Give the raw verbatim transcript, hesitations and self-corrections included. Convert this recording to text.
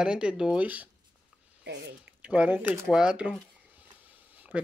Quarenta e dois, quarenta e quatro.